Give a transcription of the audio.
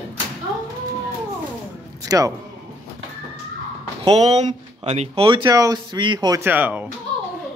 Oh. Let's go. Home on the hotel, sweet hotel. Oh.